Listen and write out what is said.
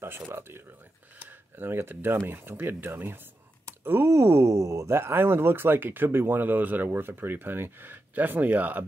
Special about these, really. And then we got the dummy. Don't be a dummy. Ooh, that island looks like it could be one of those that are worth a pretty penny. Definitely a